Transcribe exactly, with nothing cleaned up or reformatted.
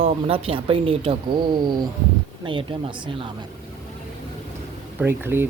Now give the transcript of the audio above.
မနက်ဖြန်အပိတ်နေ့အတွက်ကိုနှစ်ရက်အတွင်းမှာဆင်းလာမယ် brake ကလေး။